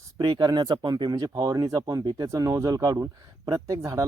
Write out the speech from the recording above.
Spray करण्याचा pump आहे, म्हणजे फवारणीचा पंप आहे, त्याचं नोजल काढून प्रत्येक झाडाला.